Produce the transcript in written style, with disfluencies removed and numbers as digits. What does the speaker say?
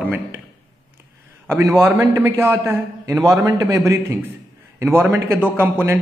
अब इन्वायरमेंट में क्या आता है? इन्वायरमेंट में एवरीथिंग्स। इन्वायरमेंट के दो कंपोनेंट।